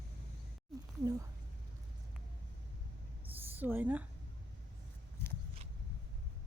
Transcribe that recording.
ดู สวยนะ